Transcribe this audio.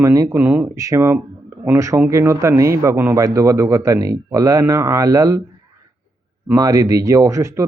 মানে কোনো সীমা, কোনো সংকীর্ণতা নেই বা কোনো বাধ্যবাধকতা নেই। ওয়ালা না আলাল মারিদি, যে অসুস্থ।